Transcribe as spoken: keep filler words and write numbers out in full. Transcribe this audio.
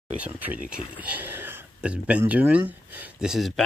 Some pretty kitties. This is Benjamin. This is.